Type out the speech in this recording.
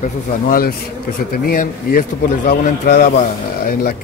Pesos anuales que se tenían, y esto pues les da una entrada en la